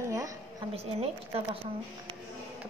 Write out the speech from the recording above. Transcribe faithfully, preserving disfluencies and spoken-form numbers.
Ya, habis ini kita pasang.